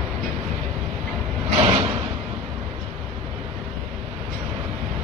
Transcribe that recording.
(no speech)